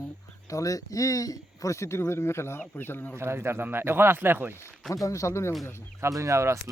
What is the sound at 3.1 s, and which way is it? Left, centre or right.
Speech, right.